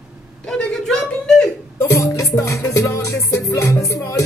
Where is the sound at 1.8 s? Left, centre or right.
Left.